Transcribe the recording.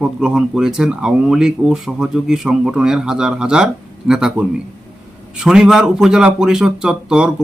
গ্রহণ করেছেন আওয়ামী লীগ ও সহযোগী সংগঠনের হাজার হাজার নেতাকর্মী। শনিবার উপজেলা পরিষদ চত্বর।